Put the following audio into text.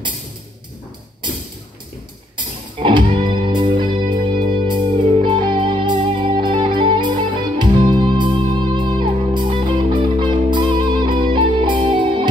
(no speech)